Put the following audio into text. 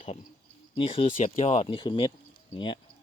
ครับ นี่คือเสียบยอดนี่คือเม็ดอย่างเงี้ย